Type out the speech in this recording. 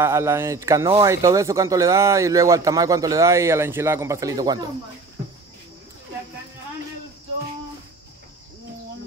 A la canoa y todo eso, ¿cuánto le da? Y luego al tamal, ¿cuánto le da? Y a la enchilada con pastelito, ¿cuánto? La canoa me gustó.